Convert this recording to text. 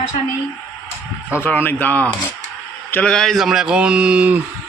শশা নেই। শশার অনেক দাম। চলো গাইজ, আমরা এখন।